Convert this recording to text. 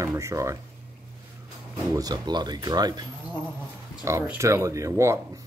Camera shy. Oh, it's a bloody grape. Oh, I'm telling you what.